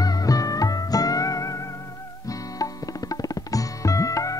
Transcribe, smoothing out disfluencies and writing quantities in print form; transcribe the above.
(no speech)